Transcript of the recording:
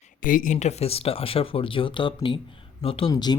এই ইন্টারফেসটা আসার পর যেহেতু আপনি নতুন।